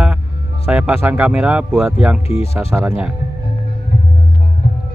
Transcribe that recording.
Saya pasang kamera buat yang di sasarannya.